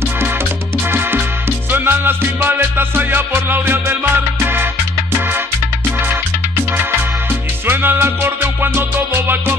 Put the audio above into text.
Suenan las timbaletas allá por la orilla del mar. Y suena el acordeón cuando todo va a comenzar.